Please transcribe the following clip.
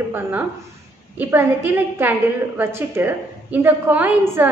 விருப்பம்தான். இப்போ அந்த டீலைட் கேண்டில் வச்சுட்டு இந்த காயின்ஸை